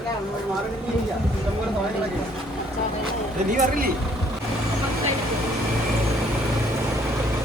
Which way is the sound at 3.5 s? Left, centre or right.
Right.